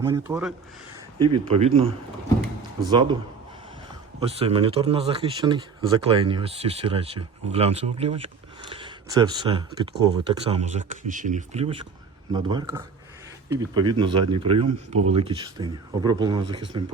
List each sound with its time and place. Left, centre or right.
0.0 s speech: centre
1.2 s speech: centre
4.2 s speech: centre